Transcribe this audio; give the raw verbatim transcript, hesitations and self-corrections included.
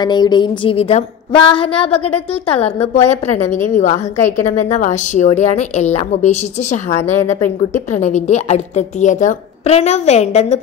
ഷഹാനയുടെയും ജീവിതം. വാഹനാപകടത്തിൽ തളർന്നു പോയ പ്രണവിനെ വിവാഹം കഴിക്കണമെന്ന വാശിയോടെയാണ് എല്ലാം ഉപേക്ഷിച്ച് ഷഹാന എന്ന പെൺകുട്ടി പ്രണവിന്റെ അടുത്തെത്തിയത്. പ്രണവ് വേണ്ടെന്ന്